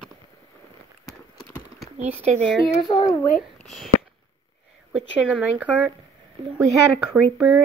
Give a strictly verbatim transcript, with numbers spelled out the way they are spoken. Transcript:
You stay there. Here's our witch. Witch in a minecart. Yeah. We had a creeper.